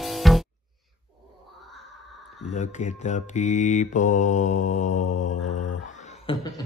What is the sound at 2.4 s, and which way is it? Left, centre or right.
Mantra, left.